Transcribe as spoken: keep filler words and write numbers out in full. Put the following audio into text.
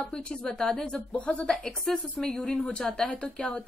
आपको एक चीज बता दें, जब बहुत ज्यादा एक्सेस उसमें यूरिन हो जाता है तो क्या होता